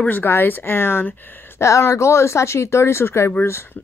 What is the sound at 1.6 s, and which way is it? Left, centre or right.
A woman's voice, left.